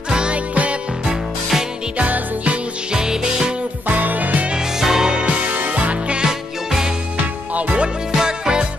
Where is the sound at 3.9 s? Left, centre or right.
Right.